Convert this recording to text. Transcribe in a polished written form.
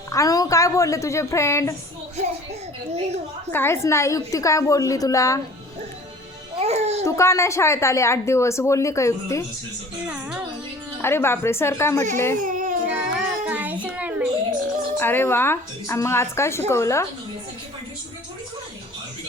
अनु, काय बोलले तुझे फ्रेंड? काहीच नाही. युक्ती काय बोलली तुला? तू का नाही शाळेत आले 8 दिवस? बोलली का युक्ती? अरे बापरे, सर काय म्हटले? काहीच नाही. अरे वा, आणि मग आज काय शिकवलं?